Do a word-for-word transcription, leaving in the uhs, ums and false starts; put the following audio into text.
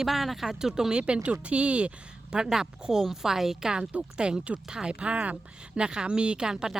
บ้านนะคะ จุดตรงนี้เป็นจุดที่ประดับโคมไฟการตกแต่งจุดถ่ายภาพนะคะ มีการประดับ